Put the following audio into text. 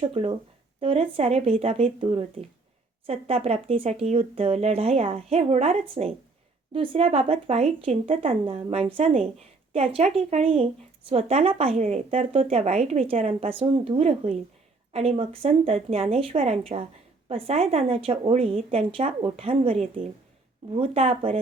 शकलो तरच सारे भेदाभेद दूर होतील. सत्ताप्राप्तीसाठी युद्ध, लढाया हे होणारच नाहीत. दुसऱ्याबाबत वाईट चिंतताना माणसाने त्याच्या ठिकाणी स्वतःला पाहिले तर तो त्या वाईट विचारांपासून दूर होईल. आणि मग संत ज्ञानेश्वरांच्या पसायदानाच्या ओळी त्यांच्या ओठांवर येतील. भूता पर.